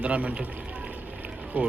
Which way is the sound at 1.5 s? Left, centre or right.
Right.